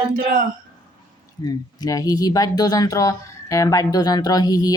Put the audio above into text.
Jontro. De hi hi baddo jontro, baddo jontro hi hi.